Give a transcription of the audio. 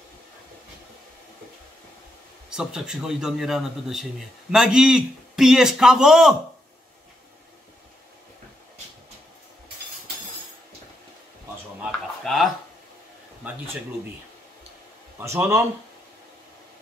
Sobczak przychodzi do mnie rano, pyta się mnie: Magik, pijesz kawo? Parzona kawka. Magiczek lubi parzoną.